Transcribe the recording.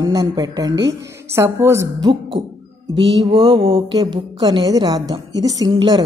అని పెట్టండి. Suppose book, BOOK book అనేది రాద్దాం. ఇది సింగులర్.